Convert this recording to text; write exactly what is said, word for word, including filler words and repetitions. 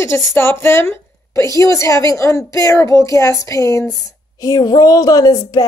To stop them, but he was having unbearable gas pains. He rolled on his back.